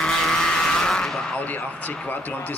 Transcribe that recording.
Über Audi 80 Quattro und die